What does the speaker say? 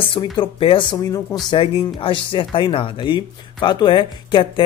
E tropeçam e não conseguem acertar em nada. E fato é que até